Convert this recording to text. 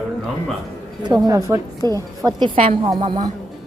Nummer. 240, 45 har mamma.